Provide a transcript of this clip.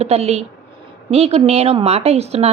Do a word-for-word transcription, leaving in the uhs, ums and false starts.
తల్లి, నీకు నేను మాట ఇస్తున్నాను.